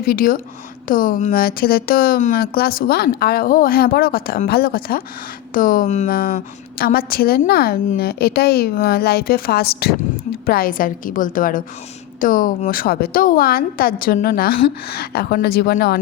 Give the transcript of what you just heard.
Video. তো ছেলে তো ক্লাস 1। আর ও হ্যাঁ, বড় কথা, ভালো কথা। তো আমার ছেলের না এটাই লাইফে ফার্স্ট প্রাইজ আর কি বলতে পারো। তো সবে তো 1, তার জন্য না, এখনও জীবনে।